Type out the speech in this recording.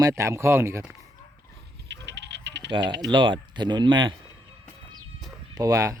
มาตามคลองนี่ครับ ก็ลอดถนนมา เพราะว่า